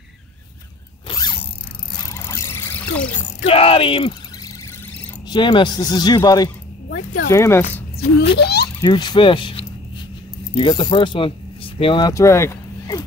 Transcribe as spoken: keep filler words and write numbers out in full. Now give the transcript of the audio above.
Got him! Seamus, this is you, buddy. What the? Seamus. Me? Huge fish. You got the first one. Just peeling out drag.